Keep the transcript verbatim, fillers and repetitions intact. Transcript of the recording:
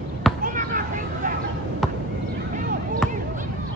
Oh my God,